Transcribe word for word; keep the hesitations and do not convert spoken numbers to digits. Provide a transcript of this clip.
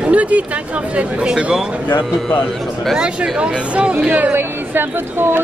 Nous dites hein, quand vous êtes prêts. C'est bon? Il est un peu pâle. Ouais, je, on sent que... Oui, c'est un peu trop.